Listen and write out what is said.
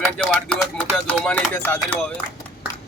सगळ्यांचे वाढदिवस मोठ्या जोमाने इथे साजरे व्हावे.